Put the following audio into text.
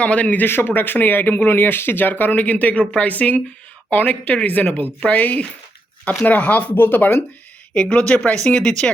আমাদের নিজস্ব প্রোডাকশনে এই আইটেমগুলো নিয়ে আসছি, যার কারণে কিন্তু এগুলোর প্রাইসিং অনেকটা রিজনেবল, প্রায় আপনারা হাফ বলতে পারেন। এগুলোর যে প্রাইসিংয়ে দিচ্ছে।